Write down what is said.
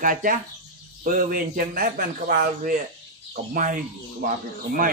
កាចាស់ពើវាអញ្ចឹងដែរ បានក្បាលវាកំៃ ក្បាលវាកំៃ។